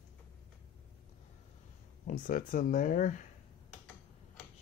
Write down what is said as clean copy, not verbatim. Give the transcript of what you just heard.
Once that's in there,